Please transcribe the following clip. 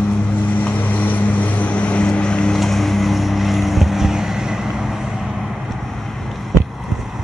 (no speech)